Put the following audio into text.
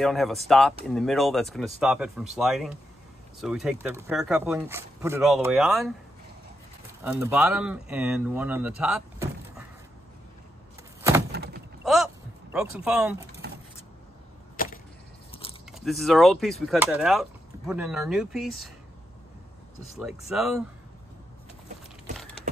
Don't have a stop in the middle that's going to stop it from sliding. So we take the repair coupling, put it all the way on the bottom and one on the top. Oh, broke some foam. This is our old piece. We cut that out, put in our new piece, just like so.